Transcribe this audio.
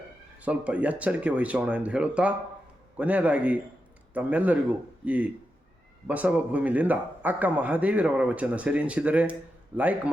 ಸ್ವಲ್ಪ ಎಚ್ಚರಿಕೆ ವಹಿಸೋಣ ಎಂದು ಹೇಳುತ್ತಾ, ಕೊನೆಯದಾಗಿ ತಮ್ಮೆಲ್ಲರಿಗೂ ಈ ಬಸವ ಭೂಮಿಲಿಂದ ಅಕ್ಕ ಮಹಾದೇವಿರವರ ವಚನ ಸರಿ ಎನಿಸಿದರೆ ಲೈಕ್.